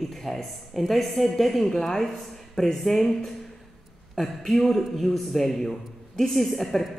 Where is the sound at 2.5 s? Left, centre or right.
Centre.